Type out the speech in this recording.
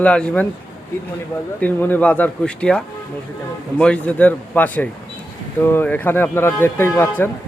আসবেন তিনমুনি বাজার, কুষ্টিয়া মসজিদের পাশেই। তো এখানে আপনারা দেখতেই পাচ্ছেন।